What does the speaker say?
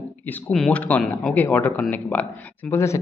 इसको मोस्ट करना। Okay, order करने के बाद सिंपल से।